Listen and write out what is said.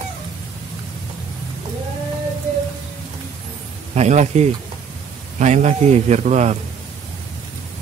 Naikin lagi. Naikin lagi biar keluar.